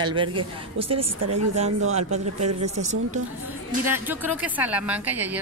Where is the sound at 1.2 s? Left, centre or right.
Right.